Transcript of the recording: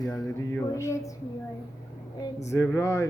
Yerleri yiyorlar. Boyu yetmiyor. Evet. Zebra.